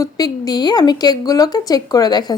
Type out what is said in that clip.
Toothpick দিয়ে আমি কেকগুলোকে check করে দেখাচ্ছি।